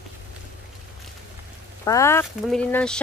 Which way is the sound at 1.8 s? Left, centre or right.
Centre.